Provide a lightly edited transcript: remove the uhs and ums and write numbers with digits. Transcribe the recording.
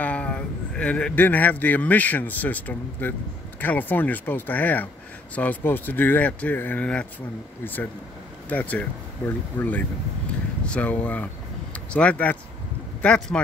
It didn't have the emission system that California's supposed to have. So I was supposed to do that too, and that's when we said, that's it, we're leaving. So that's my